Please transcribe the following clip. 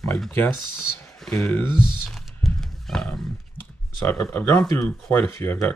My guess is, so I've gone through quite a few. I've got